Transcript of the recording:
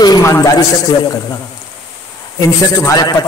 ईमानदारी से प्रयोग करना। इनसे तुम्हारे पति।